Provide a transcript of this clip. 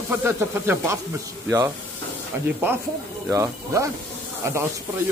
Vat jy 'n bafmasjien. Ja. En jy baf hom. Ja. Ja. En dan sprei.